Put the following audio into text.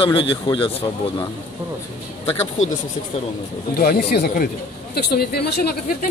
Там люди ходят свободно. Так обходы со всех сторон. Да, они все закрыты. Так что, у меня теперь машина как вертолет?